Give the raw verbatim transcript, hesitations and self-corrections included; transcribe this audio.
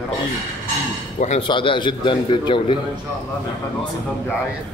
وإحنا سعداء جدا بالجولة. ان شاء الله نعمل أيضا دعاية.